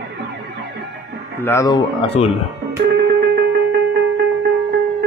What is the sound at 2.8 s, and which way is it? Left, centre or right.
Music, right.